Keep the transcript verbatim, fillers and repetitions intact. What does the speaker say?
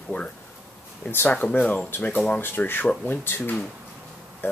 Reporter in Sacramento, to make a long story short, went to